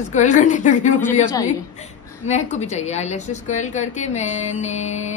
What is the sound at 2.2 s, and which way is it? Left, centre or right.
A woman's voice, left.